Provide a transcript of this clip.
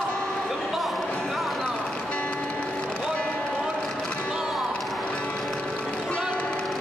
Lembah ngana. Pohon-pohon purba di bulan.